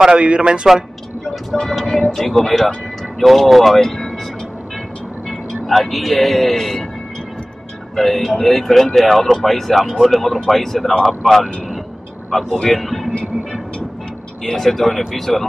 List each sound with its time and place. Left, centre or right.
0.0 s speech: right
1.5 s speech: centre
5.7 s speech: centre
7.9 s speech: centre